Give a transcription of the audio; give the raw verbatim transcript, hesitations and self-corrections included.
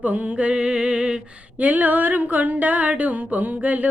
பொங்கல், எல்லோரும் கொண்டாடும் பொங்கலோ.